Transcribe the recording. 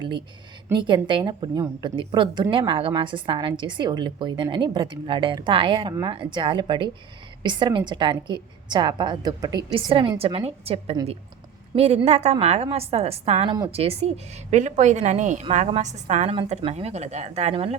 నీకెంతైనా పుణ్యం ఉంటుంది. ప్రొద్దున్నే మాఘమాస స్నానం చేసి వెళ్ళిపోయిదనని బ్రతిమలాడారు. తాయారమ్మ జాలిపడి విశ్రమించటానికి చాప దుప్పటి విశ్రమించమని చెప్పింది. మీరిందాక మాఘమాస స్నానము చేసి వెళ్ళిపోయేదనని, మాఘమాస స్నానమంతటి మహిమ గలదా? దానివల్ల